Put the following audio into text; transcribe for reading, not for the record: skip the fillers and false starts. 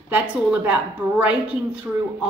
That's all about breaking through.